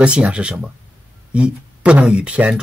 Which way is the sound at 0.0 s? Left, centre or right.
Right.